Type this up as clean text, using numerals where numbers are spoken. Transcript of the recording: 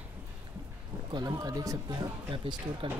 Column का देख सकते हैं आप, यहाँ पे स्टोर कर।